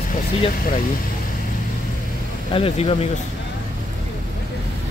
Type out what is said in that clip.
Cosillas por allí. Ahí les digo, amigos.